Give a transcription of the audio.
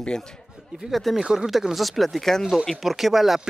Ambiente. Y fíjate, mi Jorge, ahorita que nos estás platicando, ¿y por qué va la